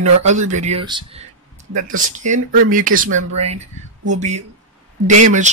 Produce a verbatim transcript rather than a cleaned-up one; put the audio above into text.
In our other videos, that the skin or mucous membrane will be damaged.